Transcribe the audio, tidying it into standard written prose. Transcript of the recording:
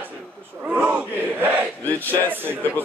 Руки геть! Від чесних депутатів.